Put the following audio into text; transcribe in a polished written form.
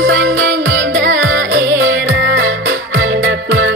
Penyanyi daerah handak.